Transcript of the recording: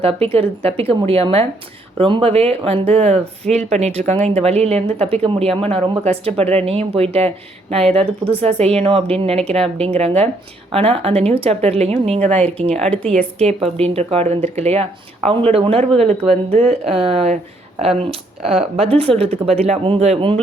தப்பிக்க முடியாமல் ரொம்பவே வந்து ஃபீல் பண்ணிகிட்ருக்காங்க. இந்த வழியிலேருந்து தப்பிக்க முடியாமல் நான் ரொம்ப கஷ்டப்படுறேன், நீயும் போயிட்ட, நான் ஏதாவது புதுசாக செய்யணும் அப்படின்னு நினைக்கிறேன் அப்படிங்கிறாங்க. ஆனால் அந்த நியூ சாப்டர்லேயும் நீங்கள் தான் இருக்கீங்க. அடுத்து எஸ்கேப் அப்படின்ற கார்டு வந்திருக்கு இல்லையா? அவங்களோட உணர்வுகளுக்கு வந்து பதில் சொல்கிறதுக்கு பதிலாக.